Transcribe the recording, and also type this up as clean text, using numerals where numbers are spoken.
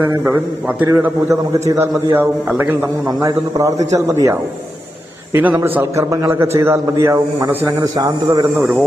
വെറും 10 രൂപയുടെ പൂജ നമുക്ക് ചെയ്താൽ മതിയാവും. അല്ലെങ്കിൽ നമ്മൾ നന്നായിട്ടൊന്ന് പ്രാർത്ഥിച്ചാൽ മതിയാവും. പിന്നെ നമ്മൾ സൽക്കർമ്മങ്ങളൊക്കെ ചെയ്താൽ മതിയാവും. മനസ്സിനങ്ങനെ ശാന്തത വരുന്ന ഒരുപാട്.